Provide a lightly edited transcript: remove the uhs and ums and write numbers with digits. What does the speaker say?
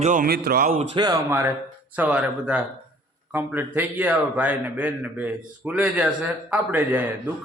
જો મિત્રો, આવું છે અમારે. સવારે બધા કમ્પ્લીટ થઈ ગયા. હવે ભાઈ ને બેન ને બે સ્કૂલે જશે, આપણે જઈએ દુકાન.